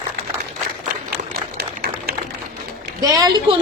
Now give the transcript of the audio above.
Değerli